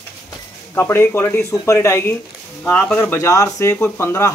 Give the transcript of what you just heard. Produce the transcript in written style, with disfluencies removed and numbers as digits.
कपड़े की quality super hit आएगी। आप अगर बाजार से कोई 15